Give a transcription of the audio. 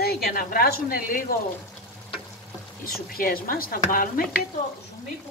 Για να βράσουν λίγο οι σουπιές μας θα βάλουμε και το ζουμί που